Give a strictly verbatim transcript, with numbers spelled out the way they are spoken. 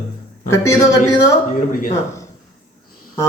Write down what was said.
Cut ചെയ്തോ, cut ചെയ്തോ. ഇങ്ങനെ പിടിക്കാം. ആ.